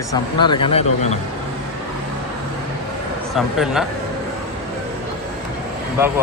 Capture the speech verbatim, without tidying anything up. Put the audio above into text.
संपणार आहे का नाही दोघांना? संपेल ना? बघू.